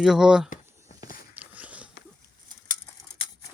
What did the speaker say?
Його.